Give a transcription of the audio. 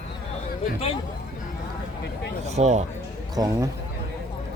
คอกของ